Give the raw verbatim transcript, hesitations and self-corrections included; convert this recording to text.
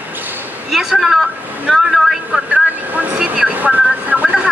Y eso no lo, no lo he encontrado en ningún sitio. Y cuando se lo cuentas a